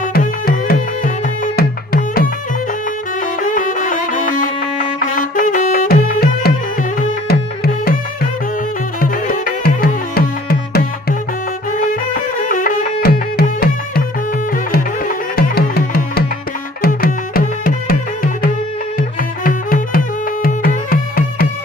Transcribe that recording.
(no speech)